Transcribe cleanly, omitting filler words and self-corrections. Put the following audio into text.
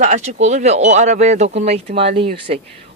Açık olur ve o arabaya dokunma ihtimali yüksek.